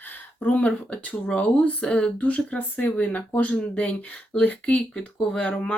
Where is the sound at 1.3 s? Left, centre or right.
Left.